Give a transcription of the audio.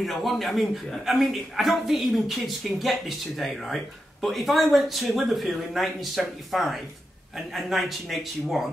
Wasn't it? I mean, I don't think even kids can get this today, right? But if I went to Liverpool in 1975 and 1981,